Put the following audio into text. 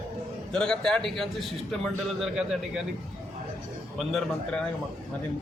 जर का त्या ठिकाणचे शिष्टमंडळ जर का त्या ठिकाणी बंदर मंत्र्यांना म्हणजे.